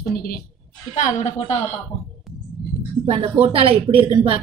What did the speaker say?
பண்ணிக்கிறேன். இப்போ அதோட ஃபோட்டோவை பார்ப்போம். இப்போ அந்த ஃபோட்டோவில் எப்படி இருக்குன்னு.